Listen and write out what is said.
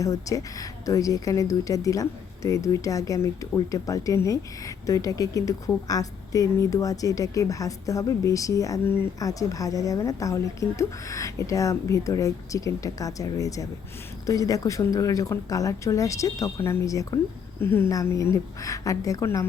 হচ্ছে। তো এই যে এখানে দুইটা দিলাম। তো এই দুইটা আগে আমি একটু উল্টে পাল্টে নেই। তো এটাকে কিন্তু খুব আস্তে মৃদু আঁচে এটাকে ভাজতে হবে, বেশি আঁচে ভাজা যাবে না, তাহলে কিন্তু এটা ভেতরে চিকেনটা কাঁচা রয়ে যাবে। তো এই যে দেখো সুন্দর করে যখন কালার চলে আসছে তখন আমি যে এখন নামিয়ে নেব। আর দেখো।